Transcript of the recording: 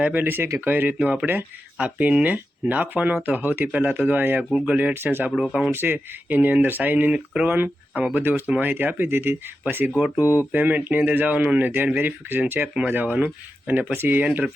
આપેલી છે કે કઈ રીતનું આપણે આ પિનને નાખવાનો. તો સૌથી પહેલાં તો જો અહીંયા ગૂગલ એડસેન્સ આપણું અકાઉન્ટ છે, એની અંદર સાઇન ઇન કરવાનું. આમાં બધી વસ્તુ માહિતી આપી દીધી. પછી ગો ટુ પેમેન્ટની અંદર જવાનું અને ધેન વેરિફિકેશન ચેકમાં જવાનું અને પછી એન્ટર.